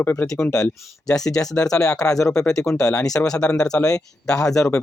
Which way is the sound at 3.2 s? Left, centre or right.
Centre.